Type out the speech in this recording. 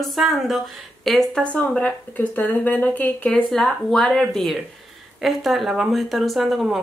Usando esta sombra que ustedes ven aquí, que es la Waterbear. Esta la vamos a estar usando como